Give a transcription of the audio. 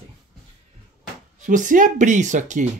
Se você abrir isso aqui,